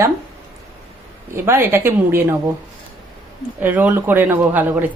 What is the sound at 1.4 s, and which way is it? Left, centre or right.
Speech, centre.